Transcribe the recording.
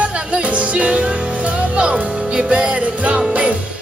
I know you should. Come on, you better love me.